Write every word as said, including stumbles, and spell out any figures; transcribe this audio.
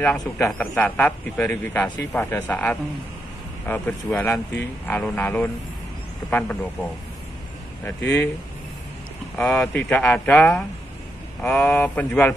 Yang sudah tercatat diverifikasi pada saat hmm. berjualan di alun-alun depan pendopo. Jadi eh, tidak ada eh, penjual.